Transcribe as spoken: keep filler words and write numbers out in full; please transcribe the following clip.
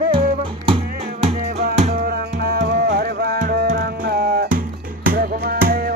देव जय पांडुरंगा, हरे पांडुरंगा, रखुमाई.